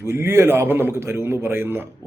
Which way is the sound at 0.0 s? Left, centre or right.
Right.